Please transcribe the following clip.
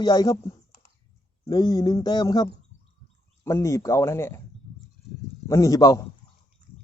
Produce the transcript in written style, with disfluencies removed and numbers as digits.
ใหญ่ครับ นี่หนึ่งแต้มครับ มันหนีบเอานะเนี่ย มันหนีบเอา